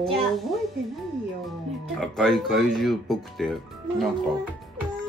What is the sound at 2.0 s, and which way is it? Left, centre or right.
Speech, centre.